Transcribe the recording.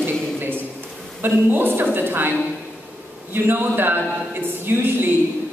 Taking place. But most of the time, you know that it's usually